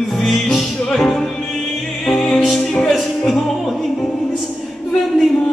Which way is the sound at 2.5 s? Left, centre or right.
Centre.